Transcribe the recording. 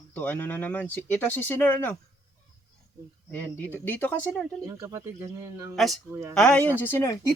To ano na naman. Ito si Sinner, ano? Ayan, dito ka, Sinner. Dali. Yung kapatid yan, yun ang kuya. Ah, yun, si Sinner. Dito.